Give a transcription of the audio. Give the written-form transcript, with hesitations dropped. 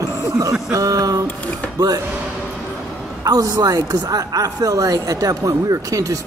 But I was just like, because I felt like at that point we were kindred.